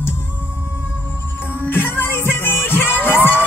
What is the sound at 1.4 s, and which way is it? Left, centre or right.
Music, left.